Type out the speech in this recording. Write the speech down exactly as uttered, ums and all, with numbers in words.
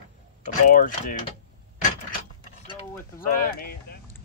The bars do. So with the rack, So that means.